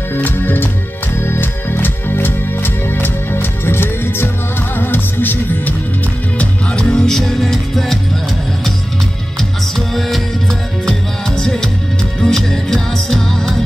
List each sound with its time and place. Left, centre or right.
0.1 s music: left
1.1 s music: left
6.7 s music: centre
7.0 s music: centre
9.4 s music: centre